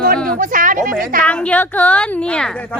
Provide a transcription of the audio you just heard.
บ่นอยู่เมื่อเช้านี่ไม่มี ตังค์เยอะเกินเนี่ย ไม่ใช่